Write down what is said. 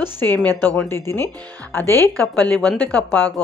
ಸೇಮಿಯಾ ತೊಗೊಂಡಿದ್ದೀನಿ. ಅದೇ ಕಪ್ಪಲ್ಲಿ ಒಂದು ಕಪ್ ಆಗೋ.